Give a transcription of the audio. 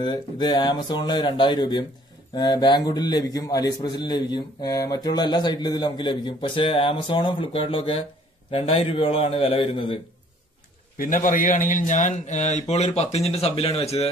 ഇത് ആമസോണിലെ 2000 രൂപയും ബാങ്കുഡിൽ ലഭിക്കും, അലിഎക്സ്പ്രസിൽ ലഭിക്കും, മറ്റുള്ള എല്ലാ സൈറ്റിലും ഇത് നമുക്ക് ലഭിക്കും. പക്ഷേ ആമസോണും ഫ്ലിപ്കാർട്ടിലും ഒക്കെ 2000 രൂപയോളമാണ് വില വരുന്നത്. പിന്നെ പറയുകയാണെങ്കിൽ ഞാൻ ഇപ്പോൾ ഒരു 10 ഇഞ്ചിന്റെ സബിലാണ് വെച്ചത്.